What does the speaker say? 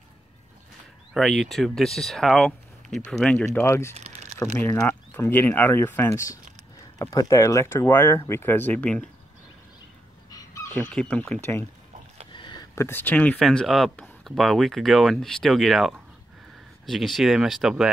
Alright, YouTube, this is how you prevent your dogs from getting out of your fence. I put that electric wire because they've been, can't keep them contained. Put this chain link fence up about a week ago and they still get out. As you can see, they messed up that.